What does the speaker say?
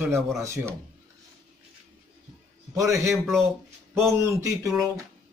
Elaboración. Por ejemplo, pon un título.